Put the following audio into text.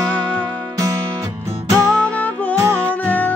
떠나보낼래.